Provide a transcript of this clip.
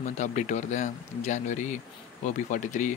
Month update வருது, January OB43.